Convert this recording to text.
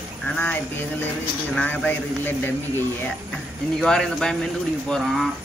ஆனால் இப்போ எங்களை இருக்கிறதுக்கு நாங்கள் தான் இருக்குல்ல டம்மி கையை. இன்னைக்கு வாரம் இந்த பையன் மெந்து குடிக்க போகிறோம்.